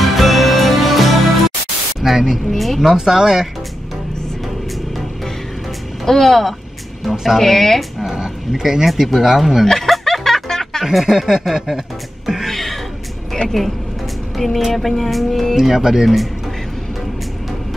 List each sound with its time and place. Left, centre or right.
0.0 s music: centre
2.0 s speech: centre
2.5 s speech: centre
2.9 s speech: centre
6.0 s speech: centre
8.0 s speech: right
9.7 s music: centre
10.8 s speech: centre
11.1 s speech: centre
12.4 s music: centre
13.5 s speech: centre
14.3 s music: centre
14.7 s speech: centre
15.5 s speech: centre